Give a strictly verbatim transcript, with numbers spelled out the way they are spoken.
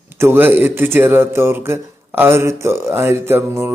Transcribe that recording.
തുക എത്തിച്ചേരാത്തവർക്ക് ആയിരത്തി ആയിരത്തി അറുന്നൂറ്.